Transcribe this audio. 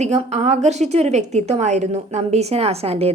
അധികം ആകർഷിച്ച ഒരു വ്യക്തിത്വമായിരുന്നു നമ്പീശൻ ആശാന്റേത്.